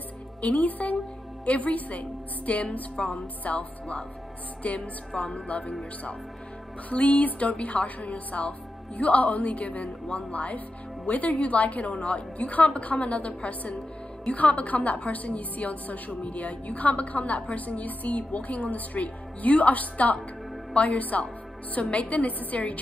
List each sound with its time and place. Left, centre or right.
0.4 s a woman's voice: left
4.6 s a woman's voice: left
6.9 s a woman's voice: left